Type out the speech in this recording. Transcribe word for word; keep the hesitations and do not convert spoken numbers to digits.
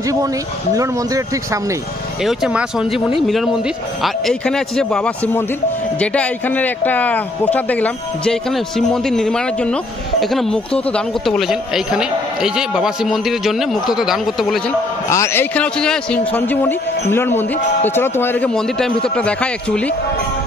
সঞ্জীবনী মিলন মন্দিরের ঠিক সামনেই এই হচ্ছে মা সঞ্জীবনী মিলন মন্দির। আর এইখানে আছে যে বাবা শিব মন্দির, যেটা এইখানের একটা পোস্টার দেখলাম যে এখানে শিব মন্দির নির্মাণের জন্য এখানে মুক্ত হতে দান করতে বলেছেন। এইখানে এই যে বাবা শিব মন্দিরের জন্য মুক্ত হতে দান করতে বলেছেন। আর এইখানে হচ্ছে যে সঞ্জীবনী মিলন মন্দির। তো চলো তোমাদেরকে মন্দিরটা আমি ভিতরটা দেখাই অ্যাকচুয়ালি।